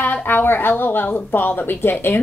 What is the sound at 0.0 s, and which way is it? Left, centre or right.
Speech, left.